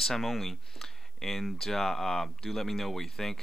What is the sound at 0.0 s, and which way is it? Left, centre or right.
Speech, centre.